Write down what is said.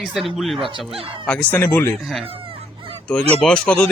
পাকিস্তানি বুলির বাচ্চা ভাই। পাকিস্তানি বুলি। হ্যাঁ। তো এগুলো বয়স কত?